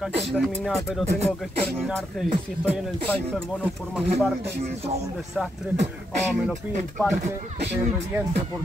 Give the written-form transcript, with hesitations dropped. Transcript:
Termina, pero tengo que exterminarte. Y si estoy en el cypher, vos no formas parte. Y si sos un desastre, oh, me lo pide el parque, que te reviente. Porque